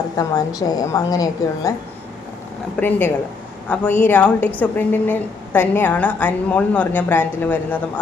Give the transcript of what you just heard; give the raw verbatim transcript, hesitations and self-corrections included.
വർത്തമാൻ, ക്ഷയം അങ്ങനെയൊക്കെയുള്ള പ്രിൻറ്റുകൾ. അപ്പോൾ ഈ രാഹുൽ ടെക്സോ പ്രിൻറ്റിന് തന്നെയാണ് അൻമോൾ എന്ന് പറഞ്ഞ ബ്രാൻഡിൽ വരുന്നതും.